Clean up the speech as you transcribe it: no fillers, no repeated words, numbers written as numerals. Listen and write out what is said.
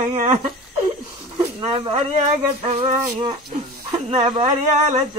నా భార్య గట్టవ్వ, నా భార్య.